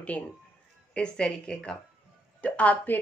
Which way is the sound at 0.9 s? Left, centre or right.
Centre.